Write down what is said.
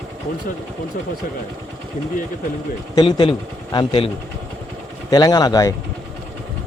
कौन सा भाषा का है? हिंदी है कि तेलुगु है? Telugu, Telugu. I'm Telugu, Telangana guy.